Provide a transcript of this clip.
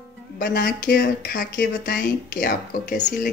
बना के और खा के बताएं कि आपको कैसी लगी।